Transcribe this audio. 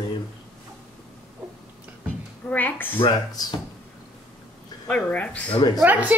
Name? Rex. Rex. Why Rex? That makes sense.